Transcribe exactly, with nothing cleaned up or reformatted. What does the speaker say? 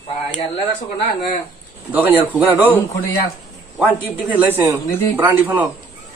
Ba yar la so na na. Dokan yar khugna do. Khode yar. One tip tip lai sen. Brandy phano.